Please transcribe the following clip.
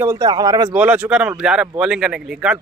क्या बोलते हैं, हमारे पास बॉल आ चुका है, हम जा रहे हैं बॉलिंग करने के लिए। गार्ड।